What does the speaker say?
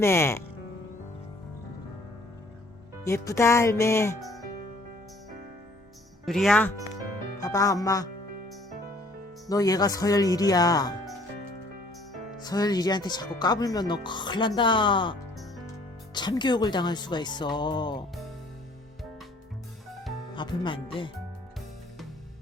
할매. 예쁘다, 할매. 유리야, 봐봐, 엄마. 너 얘가 서열 1위야. 서열 1위한테 자꾸 까불면 너 큰일 난다. 참교육을 당할 수가 있어. 아프면 안 돼.